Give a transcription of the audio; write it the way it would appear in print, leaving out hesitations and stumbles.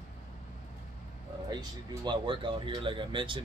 I usually do my workout here, like I mentioned.